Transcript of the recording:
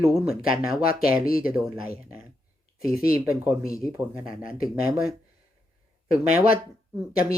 รู้เหมือนกันนะว่าแกรี่จะโดนอะไรนะ ซีซี่เป็นคนมีอิทธิพลขนาดนั้น ถึงแม้ว่าจะมี